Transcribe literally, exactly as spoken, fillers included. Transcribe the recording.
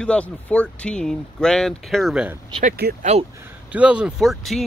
two thousand fourteen Grand Caravan. Check it out. two thousand fourteen.